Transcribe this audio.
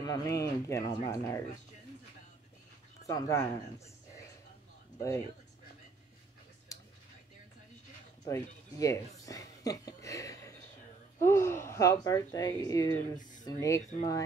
My man get on my nerves sometimes, but yes. Her birthday is next month.